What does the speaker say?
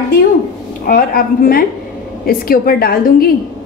दी हूँ और अब मैं इसके ऊपर डाल दूँगी।